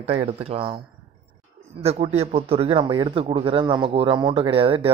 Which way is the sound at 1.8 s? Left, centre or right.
Right.